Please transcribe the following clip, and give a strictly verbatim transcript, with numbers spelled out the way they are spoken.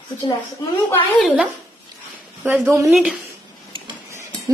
कुछ ला मम्मी को आएंगे झूला, बस दो मिनट।